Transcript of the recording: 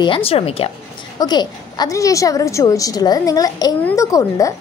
ചെയ്യാൻ ശ്രമിക്കാം. ഓക്കെ, അതിനുശേഷം അവർ ചോദിച്ചിട്ടുള്ളത് നിങ്ങൾ എന്തുകൊണ്ട്